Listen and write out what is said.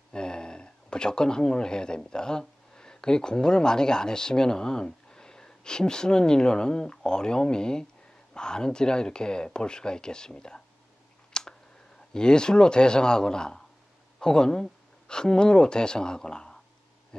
무조건 학문을 해야 됩니다. 그리고 공부를 만약에 안 했으면은 힘쓰는 일로는 어려움이 많은 띠라 이렇게 볼 수가 있겠습니다. 예술로 대성하거나 혹은 학문으로 대성하거나.